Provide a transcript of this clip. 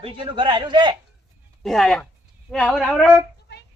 બીજીનું ઘર હાર્યું છે. એ આયા. એ આવો આવો.